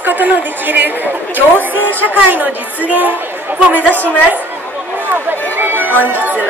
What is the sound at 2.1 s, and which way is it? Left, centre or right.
Speech, right.